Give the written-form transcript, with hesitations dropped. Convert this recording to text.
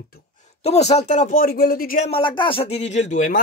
Dopo salterà fuori quello di Gemma, la casa ti dice il 2, ma